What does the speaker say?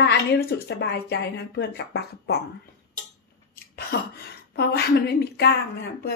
อันนี้รู้สึกสบายใจนะเพื่อนกับปลากระป๋อง เพราะว่ามันไม่มีก้างนะเพื่อน